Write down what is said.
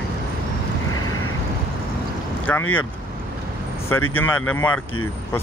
Конверт с оригинальной марки.